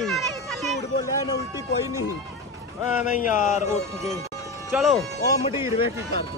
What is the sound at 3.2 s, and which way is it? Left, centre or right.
Speech, left.